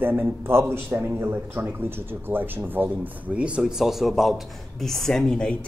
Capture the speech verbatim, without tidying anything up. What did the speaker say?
Them and publish them in the Electronic Literature Collection Volume three. So it's also about disseminating.